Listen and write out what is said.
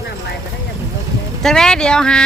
จักได้เดี๋ยวหา